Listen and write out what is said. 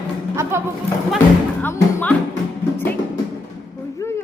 அப்பா, அம்மா. சரி. ஐயோ.